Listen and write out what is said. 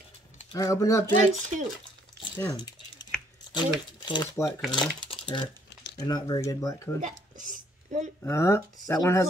All right, open it up, Jax. 1, 2. Damn. That was a false black code, huh? Or not very good black code. That one has.